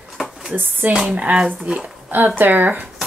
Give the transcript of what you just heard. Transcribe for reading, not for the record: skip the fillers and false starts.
The same as the other.